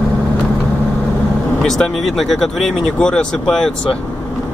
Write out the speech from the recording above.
Местами видно, как от времени горы осыпаются.